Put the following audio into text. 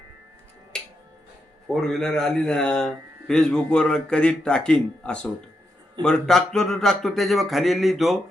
Four wheeler आली ना, फेसबुकवर कधी टाकीन असं होतं. बरं, टाकतो तर टाकतो, त्याच्या खाली लिहितो.